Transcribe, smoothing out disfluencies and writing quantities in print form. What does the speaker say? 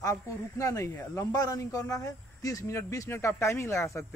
आपको रुकना नहीं है, लंबा रनिंग करना है, 30 मिनट 20 मिनट का आप टाइमिंग लगा सकते हैं।